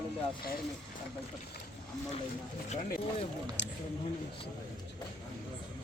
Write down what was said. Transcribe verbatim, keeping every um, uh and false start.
ఆ సైడ్.